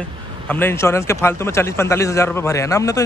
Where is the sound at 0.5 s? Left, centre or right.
Centre.